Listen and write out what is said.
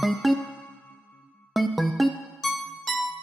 (no speech)